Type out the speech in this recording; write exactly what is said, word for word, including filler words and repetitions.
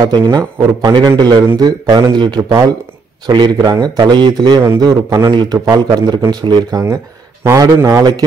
பார்த்தீங்கன்னா ஒரு பன்னிரெண்டுலேருந்து பதினஞ்சு லிட்டர் பால் சொல்லியிருக்கிறாங்க. தலையீத்துலேயே வந்து ஒரு பன்னெண்டு லிட்டர் பால் கறந்துருக்குன்னு சொல்லியிருக்காங்க. மாடு நாளைக்கு.